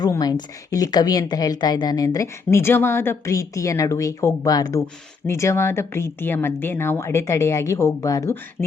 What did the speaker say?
Minds. ಇಲ್ಲಿ ಕವಿ ಅಂತ ಹೇಳ್ತಾ ಇದ್ದಾನೆ ಅಂದರೆ, ನಿಜವಾದ ಪ್ರೀತಿಯ ನಡುವೆ ಹೋಗಬಾರ್ದು, ನಿಜವಾದ ಪ್ರೀತಿಯ ಮಧ್ಯೆ ನಾವು ಅಡೆತಡೆಯಾಗಿ ಹೋಗಬಾರ್ದು.